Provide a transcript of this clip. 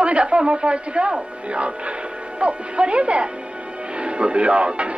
We got four more floors to go. Let me out. Well, what is it? Let me out.